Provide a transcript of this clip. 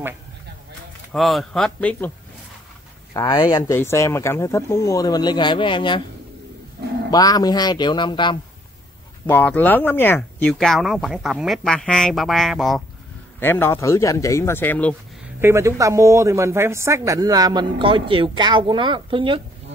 Thôi hết biết luôn. Đấy, anh chị xem mà cảm thấy thích muốn mua thì mình liên hệ với em nha. 32 triệu 500. Bò lớn lắm nha, chiều cao nó khoảng tầm 1m32 33 bò. Để em đo thử cho anh chị chúng ta xem luôn. Khi mà chúng ta mua thì mình phải xác định là mình coi chiều cao của nó thứ nhất.